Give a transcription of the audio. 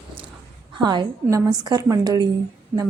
हाय, नमस्कार मंडळी.